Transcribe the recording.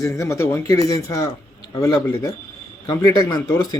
Designs ಇದೆ ಮತ್ತು ವಂಕಿ design ಸಹ ಅವೈಲಬಲ್ ಇದೆ. ಕಂಪ್ಲೀಟಾಗಿ ನಾನು ತೋರಿಸ್ತೀನಿ.